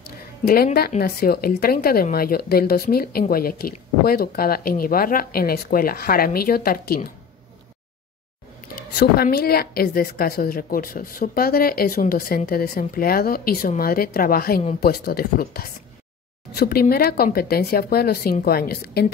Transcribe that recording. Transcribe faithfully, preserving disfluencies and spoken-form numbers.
Glenda nació el treinta de mayo del dos mil en Guayaquil. Fue educada en Ibarra en la escuela Jaramillo Tarquino. Su familia es de escasos recursos. Su padre es un docente desempleado y su madre trabaja en un puesto de frutas. Su primera competencia fue a los cinco años.